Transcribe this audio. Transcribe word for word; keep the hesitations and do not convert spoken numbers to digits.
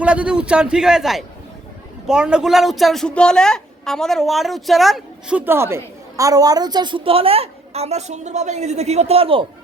যদি উচ্চারণ ঠিক হয়ে যায়, বর্ণগুলার উচ্চারণ শুদ্ধ হলে আমাদের ওয়ার্ডের উচ্চারণ শুদ্ধ হবে। আর ওয়ার্ডের উচ্চারণ শুদ্ধ হলে আমরা সুন্দরভাবে ইংরেজিতে কি করতে পারবো?